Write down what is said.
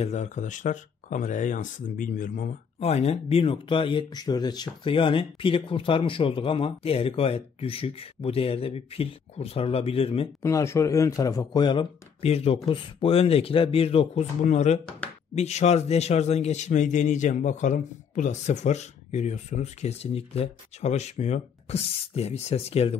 Geldi arkadaşlar. Kameraya yansıdım bilmiyorum ama. Aynen 1.74'e çıktı. Yani pili kurtarmış olduk ama değeri gayet düşük. Bu değerde bir pil kurtarılabilir mi? Bunları şöyle ön tarafa koyalım. 1.9. Bu öndekiler 1.9. Bunları bir şarj deşarjdan geçirmeyi deneyeceğim. Bakalım. Bu da 0. Görüyorsunuz kesinlikle çalışmıyor. Pıs diye bir ses geldi.